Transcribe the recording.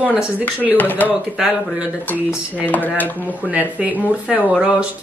Να σας δείξω λίγο εδώ και τα άλλα προϊόντα της L'Oréal που μου έχουν έρθει. Μου ήρθε ο ορός.